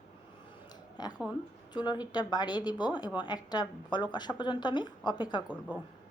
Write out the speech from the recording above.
এখন চুলোর হিটটা বাড়িয়ে দিব এবং একটা বলক আসা পর্যন্ত আমি অপেক্ষা করব।